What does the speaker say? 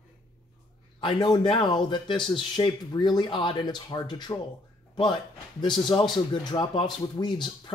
I know now that this is shaped really odd and it's hard to troll, but this is also good drop-offs with weeds.